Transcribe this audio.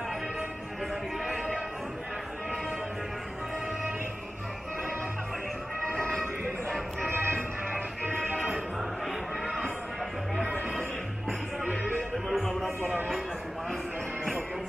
Un abrazo a la doña, a su madre.